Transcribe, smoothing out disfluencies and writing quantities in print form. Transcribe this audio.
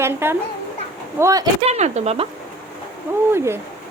প্যান্টটা আনো। ও এটা না তো বাবা, ওই যে।